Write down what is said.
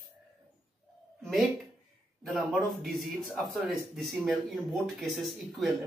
Make the number of digits after decimal in both cases equal.